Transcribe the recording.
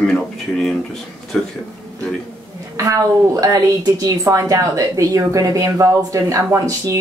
An opportunity and just took it, really. How early did you find out that you were going to be involved, and once you